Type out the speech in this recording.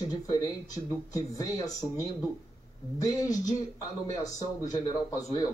Diferente do que vem assumindo desde a nomeação do general Pazuello?